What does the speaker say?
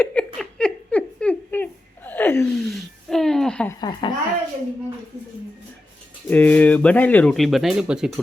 લાવો જલ્દી, મારે રોટલી બનાવી. એ બનાવી લે, રોટલી બનાવી લે પછી.